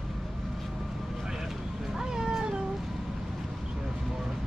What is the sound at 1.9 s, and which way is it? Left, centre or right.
Cat, centre.